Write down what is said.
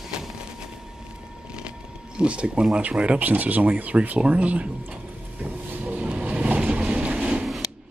Let's take one last ride up since there's only 3 floors.